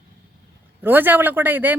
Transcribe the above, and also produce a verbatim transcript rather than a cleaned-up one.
ரோஜாவில் கூட இதே.